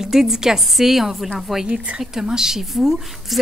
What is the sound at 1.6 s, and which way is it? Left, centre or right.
Speech, right.